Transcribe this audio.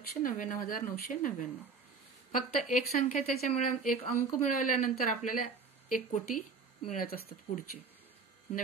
99,999. फक्त एक संख्या त्याच्या एक अंक मिळवल्यानंतर आपल्याला 1 कोटी मिळत असतात पुढचे.